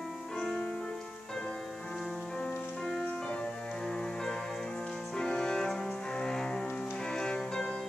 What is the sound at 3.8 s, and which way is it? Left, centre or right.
Music, centre.